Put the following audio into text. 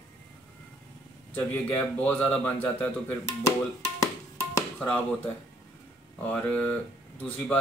जब ये गैप बहुत ज़्यादा बन जाता है तो फिर बोल ख़राब होता है। और दूसरी बात।